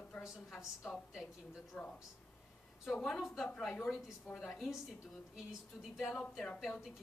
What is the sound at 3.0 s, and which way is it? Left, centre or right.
A woman's voice, centre.